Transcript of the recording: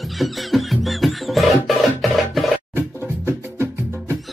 (no speech)